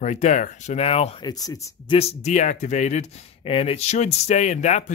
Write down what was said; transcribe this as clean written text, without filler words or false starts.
Right there. So now it's deactivated, and it should stay in that